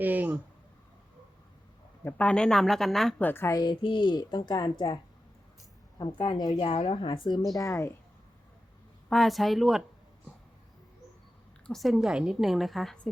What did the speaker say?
อง เดี๋ยวป้าแนะนำแล้วกันนะเผื่อใครที่ต้องการจะ ทำก้านยาวๆแล้วหาซื้อไม่ได้ ป้าใช้ลวด ก็เส้นใหญ่นิดนึงนะคะ